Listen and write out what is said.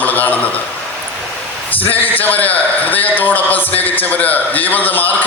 നമ്മൾ കാണുന്നത്. സ്നേഹിച്ചവര്, ഹൃദയത്തോടൊപ്പം സ്നേഹിച്ചവര്, ജീവിതം.